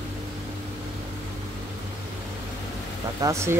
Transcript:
Kita kasih